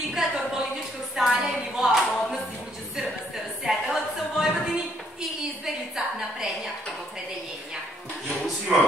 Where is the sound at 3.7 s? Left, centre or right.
Centre.